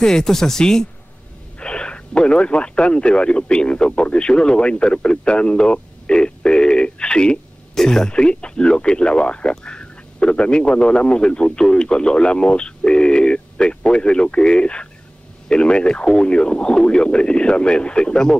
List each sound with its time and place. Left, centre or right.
0.0 s speech: centre
1.6 s speech: left
7.7 s speech: centre